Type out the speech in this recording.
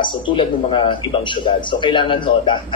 Tulad ng mga ibang syudad. So kailangan ho,